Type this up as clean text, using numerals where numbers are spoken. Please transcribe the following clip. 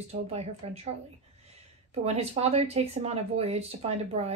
Told by her friend Charlie. But when his father takes him on a voyage to find a bride,